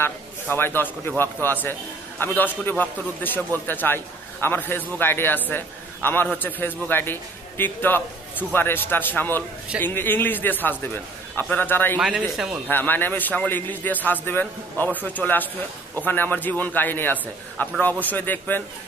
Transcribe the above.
সবাই 10 কোটি ভক্ত আছে। আমি 10 কোটি ভক্তের উদ্দেশ্যে বলতে চাই, আমার ফেসবুক আইডি আছে, আমার হচ্ছে Facebook ID TikTok super star Shyamal, English দিয়ে সার্চ দেবেন আপনারা যারা। হ্যাঁ, my name is Shyamal, English দিয়ে সার্চ দেবেন, অবশ্যই চলে আসবে। ওখানে আমার জীবন কাহিনী আছে, আপনারা অবশ্যই দেখবেন।